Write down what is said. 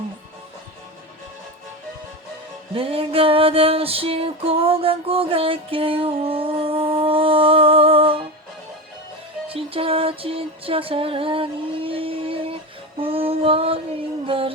내가 당신 꼭 안고 갈게요. 진짜 진짜 사랑이 무엇인가를.